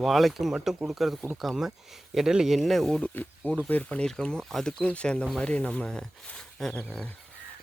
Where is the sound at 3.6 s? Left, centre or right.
Left.